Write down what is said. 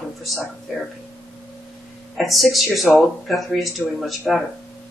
Him for psychotherapy. At 6 years old, Guthrie is doing much better.